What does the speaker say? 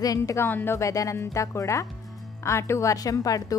ప్లెజెంట్గా ఉందో వెదర్ అంతా కూడా. అటు వర్షం పడుతూ.